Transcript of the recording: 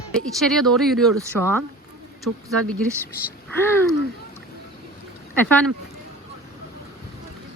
Ve İçeriye doğru yürüyoruz şu an. Çok güzel bir girişmiş. Efendim.